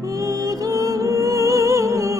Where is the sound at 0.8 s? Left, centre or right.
Right.